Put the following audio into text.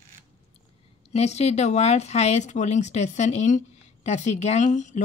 Next is the world's highest polling station in Tashigang.